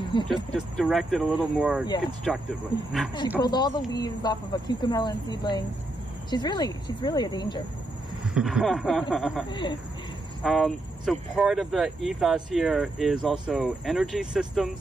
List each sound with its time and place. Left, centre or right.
0.3 s speech: centre
3.3 s speech: centre
8.4 s speech: centre
9.5 s speech: centre
10.4 s speech: centre